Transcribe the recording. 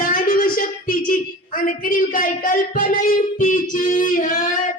जाणीव शक्तीची आणि करील काय कल्पना युक्तीची. हा.